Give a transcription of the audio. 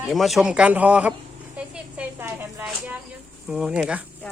เดี๋ยวมาชมการทอครับ ใช้ชีพใช้สายแหมลายยากอยู่ โอ้เนี่ยกะ